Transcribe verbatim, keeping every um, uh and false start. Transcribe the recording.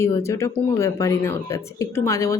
হয়েছে, ওটা কোনো ব্যাপারই না ওর কাছে। একটু মাঝে মাঝে।